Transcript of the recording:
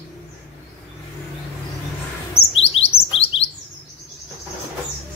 (no speech)